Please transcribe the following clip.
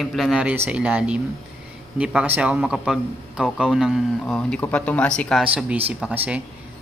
Yung planaria sa ilalim. Hindi pa kasi ako makapagkawkaw ng, oh, hindi ko pa tumaasikaso, busy pa kasi.